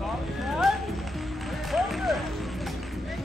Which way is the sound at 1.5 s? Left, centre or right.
Centre.